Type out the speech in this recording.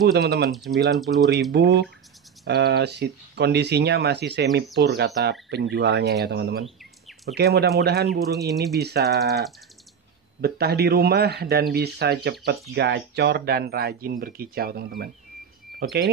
Teman-teman, 90.000, kondisinya masih semi pur kata penjualnya ya teman-teman. Oke, mudah-mudahan burung ini bisa betah di rumah dan bisa cepet gacor dan rajin berkicau teman-teman. Oke, ini.